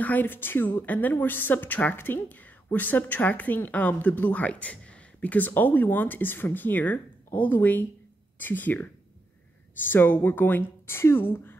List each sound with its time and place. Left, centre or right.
0.0 s a woman's voice: left